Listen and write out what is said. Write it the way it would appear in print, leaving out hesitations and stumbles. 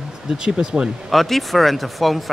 The cheapest one. A different form.